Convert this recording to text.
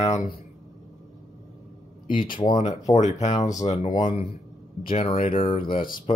Each one at 40 pounds, and one generator that's put